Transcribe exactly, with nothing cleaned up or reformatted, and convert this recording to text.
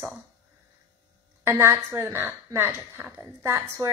And that's where the ma- magic happens. That's where